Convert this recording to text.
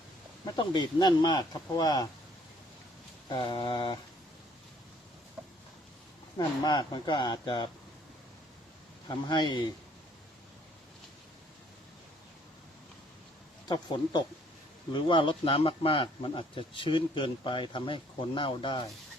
ไม่ต้องบีบแน่นมากครับเพราะว่า แน่นมากมันก็อาจจะ ทำให้ ถ้าฝนตก หรือว่ารดน้ำมากๆมันอาจจะชื้นเกินไปทำให้โคนเน่าได้